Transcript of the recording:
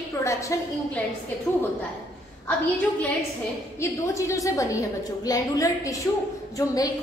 Production in glands के through होता है। अब ये जो ग्लैंड्स हैं ये दो चीजों से बनी है बच्चों, ग्लैंडुलर टिश्यू जो मिल्क